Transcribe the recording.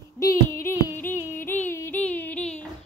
D D D D D D.